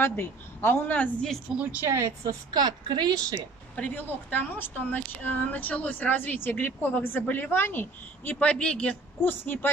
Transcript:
Воды. А у нас здесь получается скат крыши привело к тому, что началось развитие грибковых заболеваний и побеги куст.